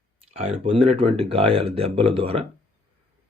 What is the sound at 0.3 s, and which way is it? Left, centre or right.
Speech, right.